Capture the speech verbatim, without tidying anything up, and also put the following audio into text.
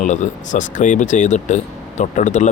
Subscribe ചെയ്തിട്ട് തൊട്ടടുത്തുള്ള.